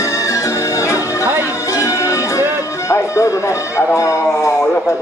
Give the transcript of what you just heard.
はい、チーズ。はい、どうぞね、